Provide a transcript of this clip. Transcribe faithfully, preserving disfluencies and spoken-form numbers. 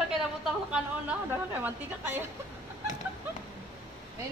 Kay nabutang sa kanon na, daghan kay mantika kayo.